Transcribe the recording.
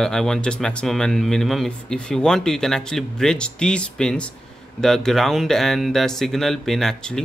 I want just maximum and minimum. If you want to, you can actually bridge these pins, the ground and the signal pin actually.